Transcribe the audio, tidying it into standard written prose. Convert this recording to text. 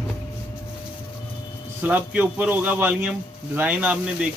Slub के ऊपर होगा वॉल्यूम। डिज़ाइन आपने देख।